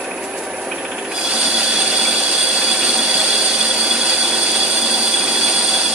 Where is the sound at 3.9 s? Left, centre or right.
Centre.